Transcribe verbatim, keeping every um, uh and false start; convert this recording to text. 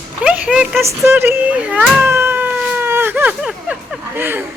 ಹೇ ಹೇ ಕಸ್ತೂರಿ.